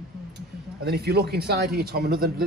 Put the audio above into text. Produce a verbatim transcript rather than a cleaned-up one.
And then if you look inside here, Tom, another